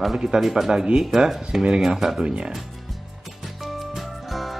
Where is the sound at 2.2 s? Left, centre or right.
Right.